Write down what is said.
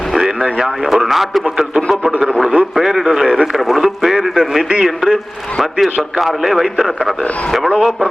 இது என்ன நியாயம்? ஒரு நாட்டு மக்கள் துன்பப்படுகிற பொழுது, பேரிடரில் இருக்கிற பொழுது பேரிடர் நிதி என்று மத்திய சர்க்காரிலே வைத்திருக்கிறது. எவ்வளவோ.